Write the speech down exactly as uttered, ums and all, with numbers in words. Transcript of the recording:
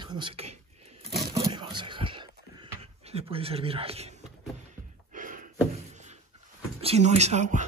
No sé qué. Ahí vamos a dejarla. Le puede servir a alguien. Si no es agua.